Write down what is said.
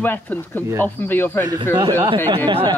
Weapons can often be your friend if you're a wheelchair user.